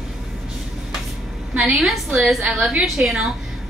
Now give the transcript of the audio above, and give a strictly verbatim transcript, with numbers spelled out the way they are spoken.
My name is Liz. I love your channel.